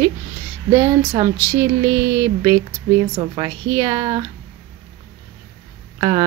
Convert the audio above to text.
Then some chili baked beans over here.